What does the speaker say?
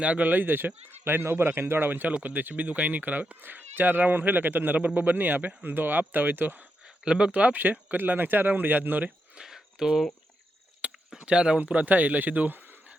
આગળ લઈ જશે, લાઈનમાં ઊભા રાખીને દોડાવવાનું ચાલુ કરી દેશે, બીજું કાંઈ નહીં કરાવે. ચાર રાઉન્ડ એટલે કે તમને રબર બબર નહીં આપે. તો આપતા હોય તો લગભગ તો આપશે, કેટલાના ચાર રાઉન્ડ યાદ ન રહે. તો ચાર રાઉન્ડ પૂરા થાય એટલે સીધું.